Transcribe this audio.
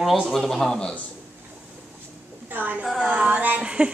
World or the Bahamas? Oh, I know. Oh, that's